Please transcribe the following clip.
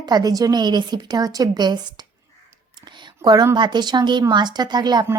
তাদের জন্য এই রেসিপিটা হচ্ছে বেস্ট। গরম ভাতের সঙ্গে এই মাছটা থাকলে আপনার।